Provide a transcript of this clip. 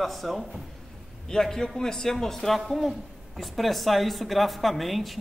E aqui eu comecei a mostrar como expressar isso graficamente.